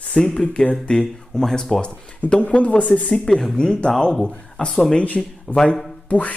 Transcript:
Sempre quer ter uma resposta. Então, quando você se pergunta algo, a sua mente vai puxar.